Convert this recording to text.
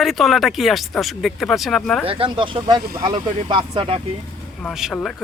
তলাটা কি আসছে দর্শক দেখতে পাচ্ছেন আপনারা? দেখেন দর্শক ভাই ভালো করে বাচ্চাটা কি। মাশাআল্লাহ।